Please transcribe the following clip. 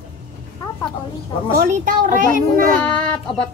Apa Polita? Polita ora Obat enak. Kuat, obat.